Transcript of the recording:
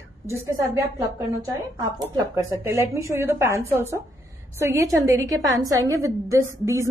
जिसके साथ भी आप क्लब करना चाहें आप वो क्लब कर सकते हैं। Let me show you the pants also. So ये चंदेरी के पैंट्स आएंगे with these.